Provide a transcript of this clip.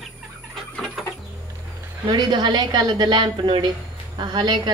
ನೋಡಿ, ಇದು ಹಳೆ ಕಾಲದ ಲ್ಯಾಂಪ್ ನೋಡಿ. ಆ ಹಳೆ.